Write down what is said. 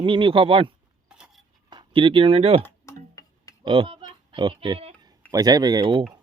มีข้าวปอน กิน กินนั่นเด้อ เออ โอเค ไปไสไปไกล โอ้